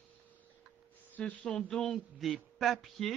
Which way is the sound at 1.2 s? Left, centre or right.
Left.